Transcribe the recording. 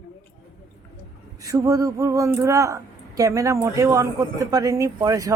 শুভ দুপুর বন্ধুরা। ক্যামেরা মোটেও অন করতে পারিনি, পরে।